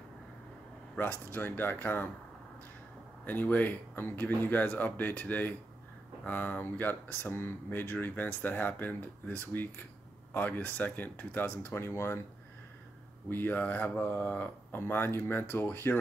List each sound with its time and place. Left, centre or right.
1.3 s speech: left
3.3 s speech: left
13.3 s speech: left